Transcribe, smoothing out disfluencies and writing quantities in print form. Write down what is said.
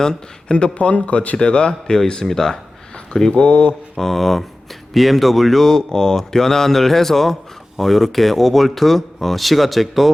핸드폰 거치대가 되어 있습니다. 그리고 BMW 변환을 해서 이렇게 5V 시가잭도.